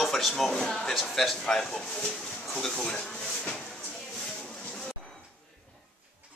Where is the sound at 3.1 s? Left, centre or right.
Centre.